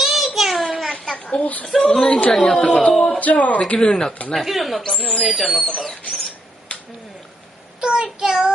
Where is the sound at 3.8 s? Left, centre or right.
Centre.